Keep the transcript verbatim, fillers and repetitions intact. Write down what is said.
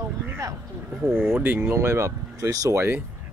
ลงนี่แบบโอ้โห โอ้โห ดิ่งลงไปแบบสวยๆ